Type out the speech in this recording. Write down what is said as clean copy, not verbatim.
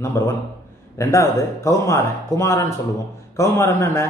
Number 1. ரெண்டாவது கௌமாரன், குமாரன் சொல்லுவோம். கௌமாரன் என்ன?